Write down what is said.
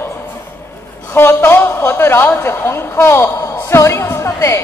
শত শত ৰাজহংস চৰি আছে তাতে।